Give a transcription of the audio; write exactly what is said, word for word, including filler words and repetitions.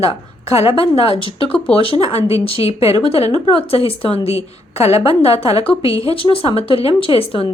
కలబంద జుట్టుకు పోషణ అందించి పెరుగుదలను ప్రోత్సహిస్తుంది. కలబంద తలకు పీహెచ్ను సమతుల్యం చేస్తుంది.